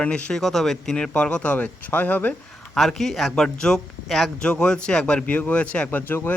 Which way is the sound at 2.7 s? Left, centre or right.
Centre.